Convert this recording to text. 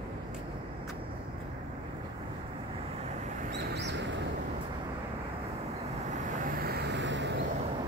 (no speech)